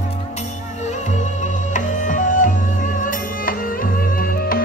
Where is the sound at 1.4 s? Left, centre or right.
Left.